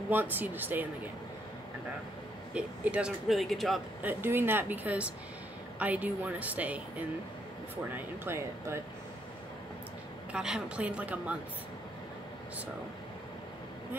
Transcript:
Wants you to stay in the game. And it does a really good job at doing that because I do want to stay in Fortnite and play it, but God, I haven't played in like a month. So, yeah.